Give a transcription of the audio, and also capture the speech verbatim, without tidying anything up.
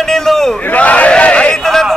నీళ్లు, రైతులకు.